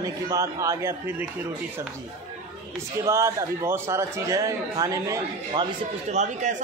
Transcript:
के बाद आ गया फिर देखिए रोटी सब्जी। इसके बाद अभी बहुत सारा चीज़ है खाने में। भाभी से पूछते, भाभी कैसा।